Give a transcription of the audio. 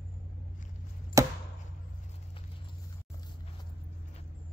(no speech)